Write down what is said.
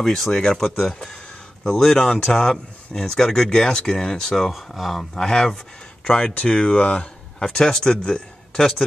Obviously, I got to put the lid on top, and it's got a good gasket in it. So I have tried to, I've tested